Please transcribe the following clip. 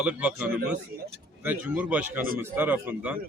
Sağlık Bakanımız ve Cumhurbaşkanımız tarafından.